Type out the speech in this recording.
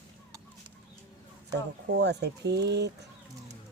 ใส่ข้าวคั่วใส่พริก